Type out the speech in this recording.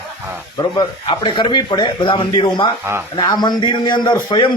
બરોબર, આપણે કરવી પડે બધા મંદિરોમાં. અને આ મંદિરની અંદર સ્વયં.